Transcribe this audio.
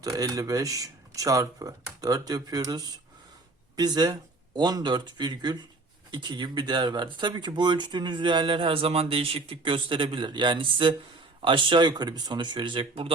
55 çarpı 4 yapıyoruz. Bize 14,2 gibi bir değer verdi. Tabii ki bu ölçtüğünüz değerler her zaman değişiklik gösterebilir. Yani size aşağı yukarı bir sonuç verecek. Burada.